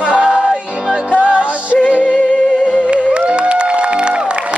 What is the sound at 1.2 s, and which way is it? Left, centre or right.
Music, right.